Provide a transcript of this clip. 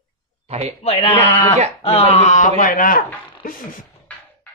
ไทย ไม่นะ เนี่ยเมื่อกี้ ไม่นะ